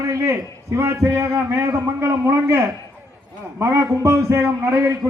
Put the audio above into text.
சிவாச்சாரியாக மேத மங்களம் முழங்க மகா கும்பாபிஷேகம் நடைபெற.